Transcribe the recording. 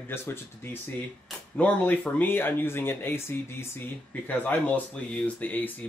Just switch it to DC. Normally for me, I'm using an AC-DC because I mostly use the AC